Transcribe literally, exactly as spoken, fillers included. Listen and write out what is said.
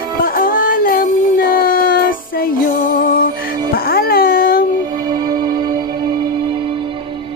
Paalam na sa'yo. Paalam!